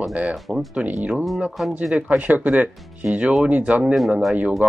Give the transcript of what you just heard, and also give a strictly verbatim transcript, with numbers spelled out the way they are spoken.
ね、本当にいろんな感じで解約で非常に残念な内容が。